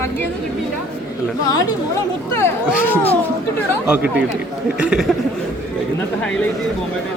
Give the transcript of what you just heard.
കിട്ടിയില്ല. വാടി മോളെ മുത്ത്. കിട്ടിയോടാ? ഓ, കിട്ടി കിട്ടി. ഇന്നത്തെ ഹൈലൈറ്റ് ബോംബെ.